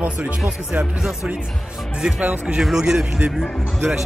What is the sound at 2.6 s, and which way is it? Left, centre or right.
Speech, centre.